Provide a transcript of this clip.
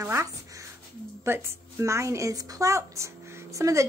Lass, but mine is Plout. Some of the